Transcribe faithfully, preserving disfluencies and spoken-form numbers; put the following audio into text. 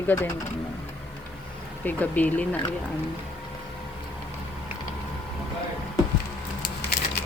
Din ano. Kay gabili na iyan.